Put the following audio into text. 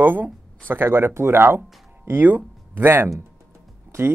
Novo, só que agora é plural, e o them, que